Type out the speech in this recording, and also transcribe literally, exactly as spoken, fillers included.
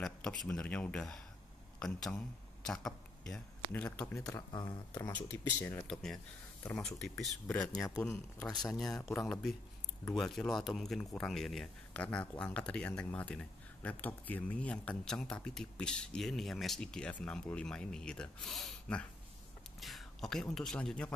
Laptop sebenarnya udah kenceng, cakep ya. Ini laptop ini ter, uh, termasuk tipis ya, ini laptopnya termasuk tipis, beratnya pun rasanya kurang lebih dua kilo atau mungkin kurang ya ini ya, karena aku angkat tadi enteng banget ini. Laptop gaming yang kenceng tapi tipis ya, ini M S I G F enam puluh lima ini gitu. Nah, oke, untuk selanjutnya.